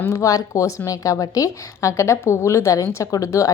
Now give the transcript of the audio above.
అమ్మవారి కోసమే కాబట్టి అక్కడ పువ్వులు ధరించకూడదు.